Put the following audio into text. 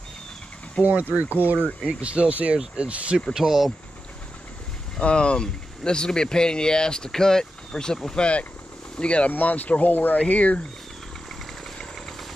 4 3/4. You can still see it's super tall. This is gonna be a pain in the ass to cut for simple fact. You got a monster hole right here.